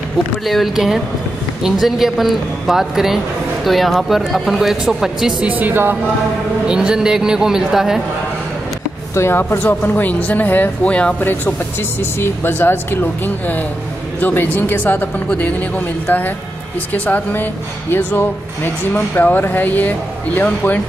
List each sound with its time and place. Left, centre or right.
0.5 s speech: centre
5.5 s a woman's voice: right
6.7 s speech: centre
9.1 s speech: left; by 11.2 s centre
12.0 s speech: left